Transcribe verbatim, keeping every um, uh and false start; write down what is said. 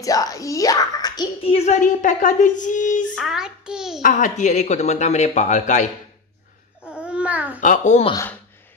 Ja, ja, in ti je za repe, kaj držiš? Ati. Ati je rekel, da bom dam repa, ali kaj? Oma. A oma.